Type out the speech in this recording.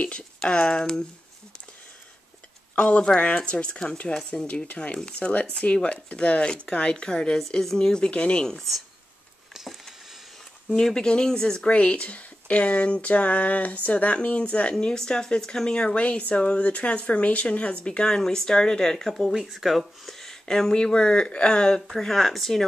All of our answers come to us in due time. So let's see what the guide card is. Is new beginnings. New beginnings is great. And so that means that new stuff is coming our way. So the transformation has begun. We started it a couple weeks ago, and we were perhaps,